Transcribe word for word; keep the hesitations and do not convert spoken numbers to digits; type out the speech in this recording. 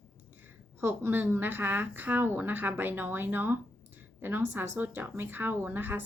หกหนึ่งนะคะเข้านะคะใบน้อยเนาะ แต่น้องสาวโซ่เจาะไม่เข้านะคะ